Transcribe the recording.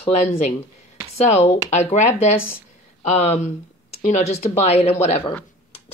Cleansing. So I grabbed this, you know, just to buy it and whatever.